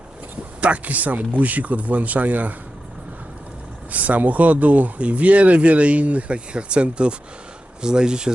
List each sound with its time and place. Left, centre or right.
0.6 s speech: right
3.9 s speech: right